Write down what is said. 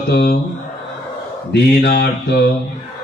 দীনার্ত।